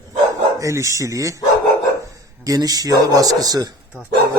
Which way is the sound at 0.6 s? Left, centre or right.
Right.